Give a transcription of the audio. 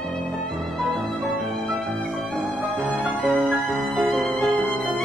(no speech)